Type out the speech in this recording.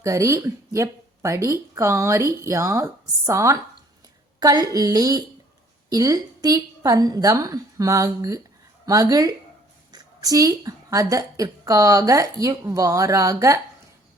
கரி எப்படி காரியாசான் கல்லீ இல் தீப்பந்தம் மகிழ்ச்சி அதற்காக இவ்வாறாக.